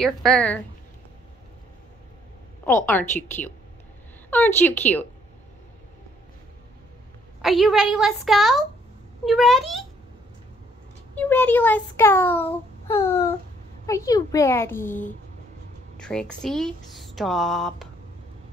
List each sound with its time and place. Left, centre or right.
0.0 s speech: centre
2.6 s speech: centre
7.4 s speech: centre
11.1 s a child's voice: centre
14.9 s speech: left
16.0 s speech: centre